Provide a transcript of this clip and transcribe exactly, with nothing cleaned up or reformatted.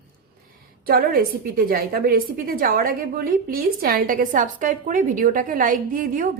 চলো রেসিপিতে যাই। তবে রেসিপিতে যাওয়ার আগে বলি, প্লিজ চ্যানেলটাকে সাবস্ক্রাইব করে ভিডিওটাকে লাইক দিয়ে দিও।